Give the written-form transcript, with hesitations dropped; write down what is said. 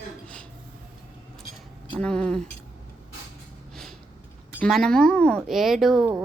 మనము 7.